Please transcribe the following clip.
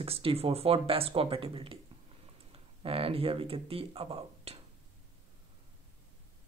64 for best compatibility. And here we get the about.